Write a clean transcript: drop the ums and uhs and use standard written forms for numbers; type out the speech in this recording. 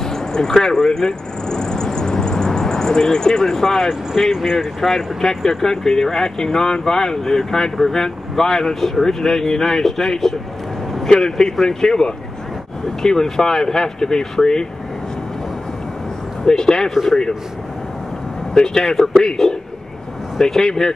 Incredible, isn't it? I mean, the Cuban Five came here to try to protect their country. They were acting non-violently. They were trying to prevent violence originating in the United States and killing people in Cuba. The Cuban Five have to be free. They stand for freedom. They stand for peace. They came here.